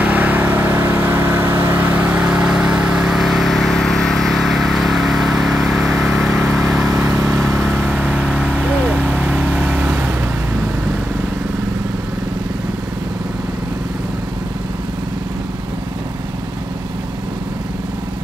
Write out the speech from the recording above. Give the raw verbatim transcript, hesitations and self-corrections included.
(no speech)